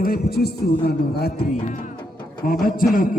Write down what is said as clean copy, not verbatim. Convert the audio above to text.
వైపు చూస్తూ ఉన్నాను. రాత్రి మా మధ్యలోకి.